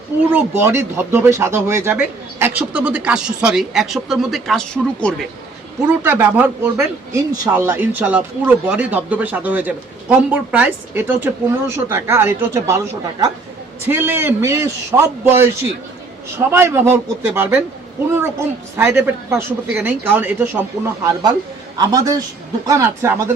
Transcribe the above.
পুরো বডি ধবধবে সাদা হয়ে যাবে। এক সপ্তাহের মধ্যে কাজ, সরি, এক সপ্তাহের মধ্যে কাজ শুরু করবে। পুরোটা ব্যবহার করবেন, ইনশাল্লাহ ইনশাল্লাহ পুরো বডি ধবধবে সাদা হয়ে যাবে। কম্বোর প্রাইস এটা হচ্ছে 1500 টাকা আর এটা হচ্ছে 1200 টাকা। ছেলে মেয়ে সব বয়সী সবাই ব্যবহার করতে পারবেন, কোনো রকম সাইড এফেক্ট পার্শ্বপ্রতিক্রিয়া নেই, কারণ এটা সম্পূর্ণ হার্বাল। আমাদের দোকান আছে, আমাদের।